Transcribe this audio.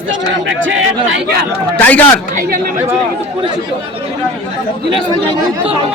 Tiger. Tiger নামে কিন্তু পরিচিত। দিনাজপুরের উত্তর।